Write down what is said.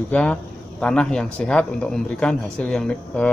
Juga tanah yang sehat untuk memberikan hasil yang